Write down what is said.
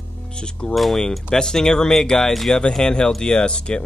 It's just growing. Best thing ever made, guys. You have a handheld DS, get